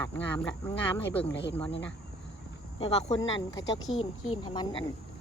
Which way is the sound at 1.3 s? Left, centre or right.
Left.